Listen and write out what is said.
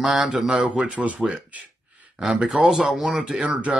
Mind to know which was which. And because I wanted to energize